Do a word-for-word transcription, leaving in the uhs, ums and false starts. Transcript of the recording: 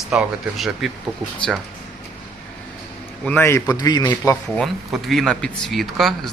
Ставити вже під покупця. У неї подвійний плафон, подвійна підсвітка.